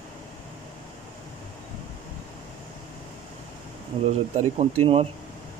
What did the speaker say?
Vamos a aceptar y continuar.